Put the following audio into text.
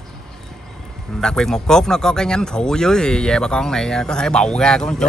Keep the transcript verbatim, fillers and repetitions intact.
Đặc biệt một cốt nó có cái nhánh phụ ở dưới thì về bà con này có thể bầu ra có chỗ.